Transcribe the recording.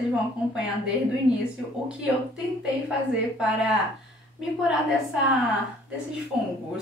Vocês vão acompanhar desde o início o que eu tentei fazer para me curar desses fungos.